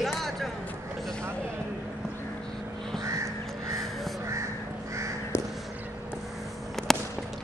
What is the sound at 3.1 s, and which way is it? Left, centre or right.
Crow, right.